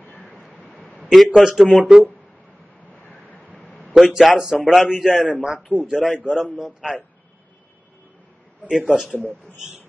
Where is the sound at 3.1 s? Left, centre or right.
Left.